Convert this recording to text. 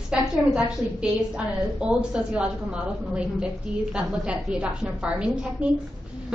Spectrum is actually based on an old sociological model from the late 50s that looked at the adoption of farming techniques.